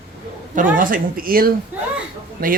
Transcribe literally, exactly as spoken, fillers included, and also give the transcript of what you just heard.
Tarunga sa imong tiil.